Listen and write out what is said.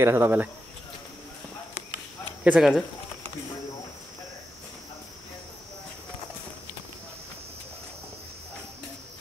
तपाईँलाई के छ कान्छो?